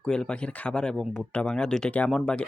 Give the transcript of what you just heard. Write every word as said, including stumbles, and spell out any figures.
কোয়েল পাখির খাবার এবং ভুট্টা ভাঙা দুইটাকে এমন ভাবে।